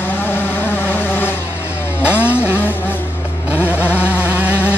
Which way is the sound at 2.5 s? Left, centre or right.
Left.